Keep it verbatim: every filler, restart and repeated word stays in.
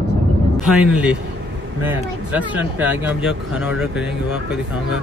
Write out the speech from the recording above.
Finally मैं restaurant पे आ गया। अब जब खाना ऑर्डर करेंगे वो आपको दिखाऊंगा।